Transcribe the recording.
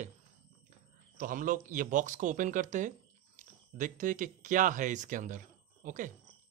तो हम लोग ये बॉक्स को ओपन करते हैं, देखते हैं कि क्या है इसके अंदर। ओके।